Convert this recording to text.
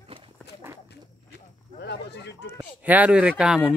Hea do irekamon.